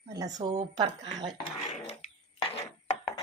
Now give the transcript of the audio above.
നല്ല സൂപ്പർ കാളൻ.